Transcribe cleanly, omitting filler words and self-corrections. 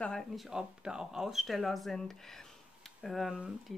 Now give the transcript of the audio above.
Halt nicht, ob da auch Aussteller sind, die